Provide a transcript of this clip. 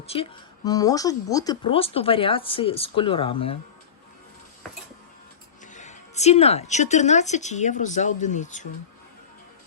Можуть бути просто варіації з кольорами. Ціна 14 євро за одиницю.